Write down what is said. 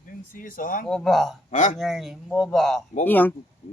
142 บ่บอก ฮะ ไงบ่บอก บ่ อิหยัง